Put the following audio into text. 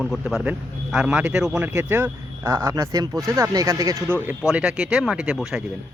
করতে পারবেন। আর মাটিতে রোপণের ক্ষেত্রে আপনার সেম প্রসেস, আপনি এখান থেকে শুধু পলিটা কেটে মাটিতে বসাই দিবেন।